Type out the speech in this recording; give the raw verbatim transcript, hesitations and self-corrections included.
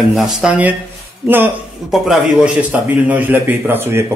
Na stanie. No, poprawiło się stabilność, lepiej pracuje.